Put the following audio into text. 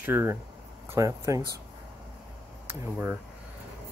And clamp things, and we're